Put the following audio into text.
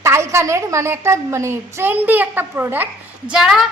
টাইকানের মানে একটা মানে ট্রেন্ডি একটা প্রোডাক্ট। যারা